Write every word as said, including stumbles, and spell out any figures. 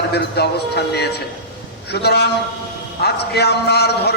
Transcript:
বিরুদ্ধে অবস্থান নিয়েছে। সুতরাং আজকে আমরা।